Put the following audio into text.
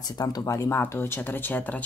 Tanto va limato, eccetera eccetera.